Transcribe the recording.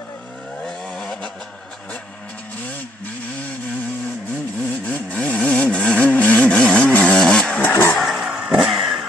(no speech)